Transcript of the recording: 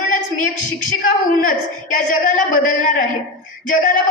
म्हणूनच मी एक शिक्षिका होऊनच या जगाला बदलणार आहे. जगाला.